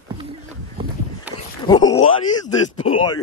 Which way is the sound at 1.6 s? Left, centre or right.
Centre.